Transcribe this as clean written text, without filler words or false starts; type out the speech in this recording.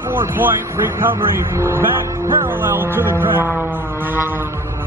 4-point recovery back parallel to the track.